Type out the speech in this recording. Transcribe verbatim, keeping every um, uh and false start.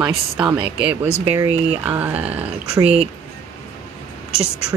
My stomach. It was very, uh, create, just create.